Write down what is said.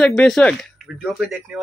बेशक। वीडियो पे देखने।